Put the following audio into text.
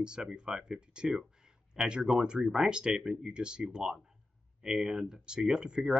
75.52. As you're going through your bank statement, you just see one. And so you have to figure